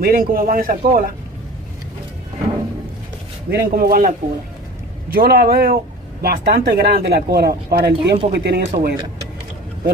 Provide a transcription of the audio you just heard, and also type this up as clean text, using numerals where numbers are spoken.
Miren cómo van esa cola. Miren cómo van la cola. Yo la veo bastante grande la cola para el tiempo que tienen esos bettas. Pero